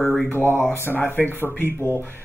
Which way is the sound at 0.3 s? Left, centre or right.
Left.